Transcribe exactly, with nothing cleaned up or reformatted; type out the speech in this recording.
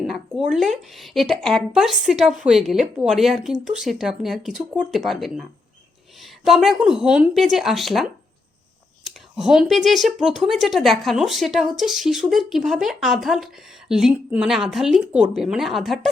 না। করলে এটা একবার সেট আপ হয়ে গেলে পরে আর কিন্তু সেটা আপনি আর কিছু করতে পারবেন না। তো আমরা এখন হোম পেজে আসলাম। হোম পেজে এসে প্রথমে যেটা দেখানো সেটা হচ্ছে শিশুদের কিভাবে আধার লিঙ্ক, মানে আধার লিঙ্ক করবে, মানে আধারটা।